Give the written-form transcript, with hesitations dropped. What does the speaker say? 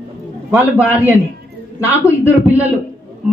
వాళ్ళ భార్యని. నాకు ఇద్దరు పిల్లలు.